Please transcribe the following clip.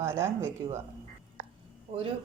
വാലാൻ വയ്ക്കുക. ഒരു.